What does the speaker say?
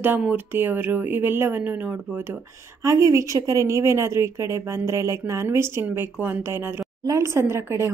ಸುಧಾಮೂರ್ತಿಯವರು ಇವೆಲ್ಲವನ್ನು ನೋಡ್ಬೋದು. ಹಾಗೆ ವೀಕ್ಷಕರೇ, ನೀವೇನಾದರೂ ಈ ಕಡೆ ಬಂದರೆ like non veg ತಿನ್ನಬೇಕು ಅಂತ ಏನಾದರೂ ಬಲ್ಲಾಳಸಂದ್ರ ಕಡೆ.